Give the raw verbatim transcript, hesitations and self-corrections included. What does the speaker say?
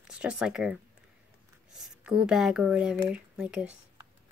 It's just like her school bag or whatever, like a